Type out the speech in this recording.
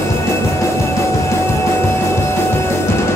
(no speech)